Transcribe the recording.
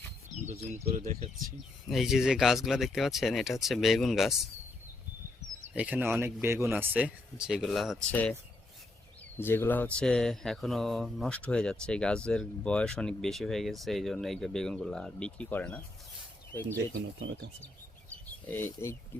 আমরা জুম করে দেখাচ্ছি। এই যে যে গাছগুলা দেখতে পাচ্ছেন, এটা হচ্ছে বেগুন গাছ। এখানে অনেক বেগুন আছে, যেগুলা হচ্ছে এখনো নষ্ট হয়ে যাচ্ছে। গাছের বয়স অনেক বেশি হয়ে গেছে, এই জন্য এই বেগুনগুলো আর বিক্রি করে না। তো দেখুন আপনারা কাছে। এই এই।